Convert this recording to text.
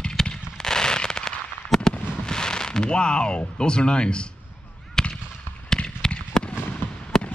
Wow, those are nice.